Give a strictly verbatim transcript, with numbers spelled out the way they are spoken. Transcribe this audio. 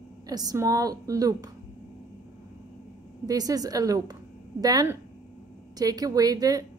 a small loop. This is a loop. Then take away the